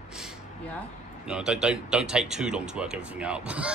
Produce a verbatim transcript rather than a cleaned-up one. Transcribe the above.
Yeah. No, don't don't don't take too long to work everything out.